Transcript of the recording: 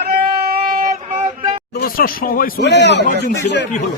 সমবায় সমিতি নির্বাচন ছিল, কি হলো?